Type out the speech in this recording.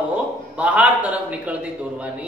બહાર તરફ નીકળતી દોરવાની.